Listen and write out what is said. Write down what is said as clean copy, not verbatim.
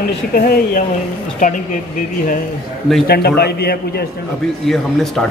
है या स्टार्टिंग पे भी है? नहीं, स्टैंड बाई भी है पूजा स्टैंड। अभी ये हमने स्टार्ट।